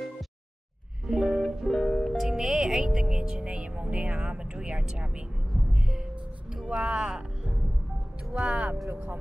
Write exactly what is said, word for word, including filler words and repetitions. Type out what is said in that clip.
ဒီနေ့အဲ့သူငယ်ချင်းနဲ့ရင်မုံနဲ့ကမတွေ့ရကြပြီ။ သူက သူကဘယ်လိုခေါ်